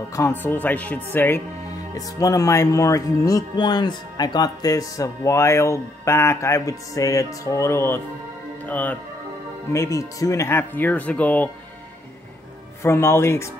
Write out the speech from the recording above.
Consoles, I should say. It's one of my more unique ones. I got this a while back, I would say a total of maybe 2.5 years ago from AliExpress.